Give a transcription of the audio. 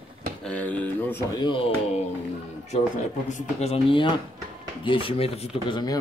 Non lo so, io è proprio sotto casa mia, 10 metri sotto casa mia.